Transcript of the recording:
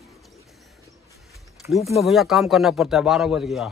धूप में भैया काम करना पड़ता है। 12 बज गया।